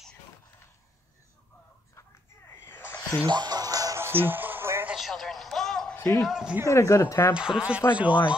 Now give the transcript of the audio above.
See? See? Where are the children? See? You gotta go to tabs, but it's just like, why?